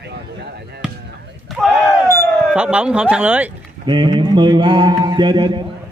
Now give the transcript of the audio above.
Phát bóng không sang lưới. Điểm 13-9.